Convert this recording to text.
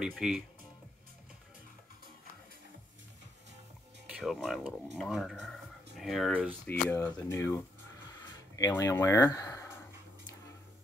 Kill my little monitor. Here is the new Alienware.